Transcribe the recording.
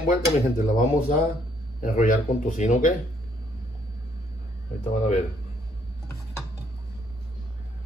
Vuelta, mi gente, la vamos a enrollar con tocino, ¿ok? Ahorita van a ver.